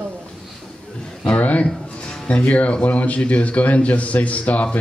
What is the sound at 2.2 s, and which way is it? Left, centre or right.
Speech, left.